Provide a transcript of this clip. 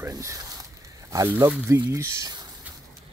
Friends, I love these.